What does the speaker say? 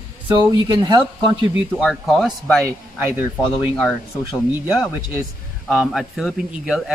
So you can help contribute to our cause by either following our social media, which is at Philippine Eagle.